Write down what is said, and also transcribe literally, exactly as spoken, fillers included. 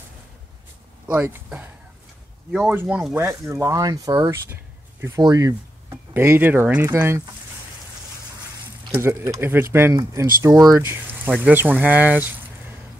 Like, you always want to wet your line first before you bait it or anything, because if it's been in storage like this one has,